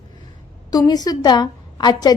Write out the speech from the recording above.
तुम्ही सुद्धा आजच्या.